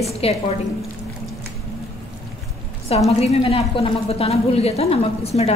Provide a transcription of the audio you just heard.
Test के according. सामग्री में मैंने आपको नमक बताना भूल गया था, नमक इसमें डाल।